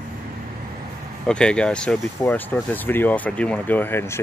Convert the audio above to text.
Okay guys, so before I start this video off, I do want to go ahead and say